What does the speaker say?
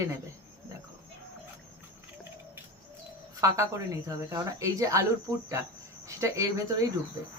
নেবে। দেখো ফাঁকা করে নিতে হবে, কারণ এই যে আলুর পুরটা সেটা এর ভেতরেই ঢুকবে।